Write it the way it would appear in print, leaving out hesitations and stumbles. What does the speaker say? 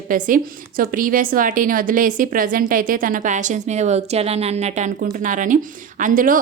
చెప్పేసి. So previous వాటిని వదిలేసి ప్రజెంట్ అయితే తన ప్యాషన్స్ మీద వర్క్ చేయాలని అన్నట్టు అనుకుంటున్నారని అందులో.